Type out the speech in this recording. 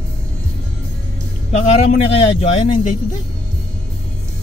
Lakaran mu ne kaya, Jo? Ayan na yung day to day.